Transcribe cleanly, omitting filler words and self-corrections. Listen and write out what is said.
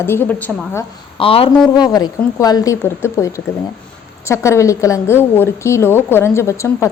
அதிகபட்சமாக 600 ரூபா வரைக்கும் குவாலிட்டியை பொறுத்து போயிட்டுருக்குதுங்க. சக்கரவள்ளி கிழங்கு ஒரு கிலோ குறைஞ்சபட்சம்.